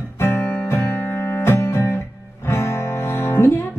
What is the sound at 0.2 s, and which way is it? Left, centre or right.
Music, left.